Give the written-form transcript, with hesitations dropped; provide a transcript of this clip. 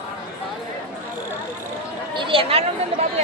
ఇది ఎన్నాళ్ళు ఉంటుంది బాబు?